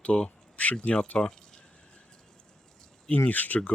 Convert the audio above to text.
To przygniata i niszczy go.